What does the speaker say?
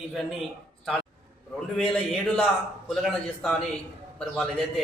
ఇవన్నీ స్టార్ట్ 2007లో కులగణన చేస్తా అని మరి వాళ్ళు ఏదైతే.